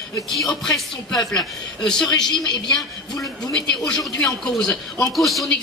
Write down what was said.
Qui oppresse son peuple. Ce régime, eh bien, vous mettez aujourd'hui en cause son